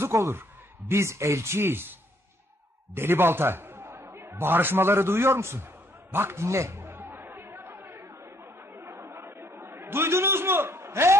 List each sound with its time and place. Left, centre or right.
0.0 s a man's voice: right
6.9 s chatter: right
8.7 s a sound: right